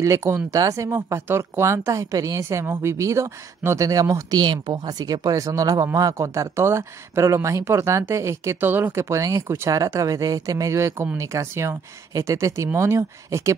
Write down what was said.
Le contásemos, pastor, cuántas experiencias hemos vivido, no tendríamos tiempo, así que por eso no las vamos a contar todas, pero lo más importante es que todos los que pueden escuchar a través de este medio de comunicación este testimonio, es que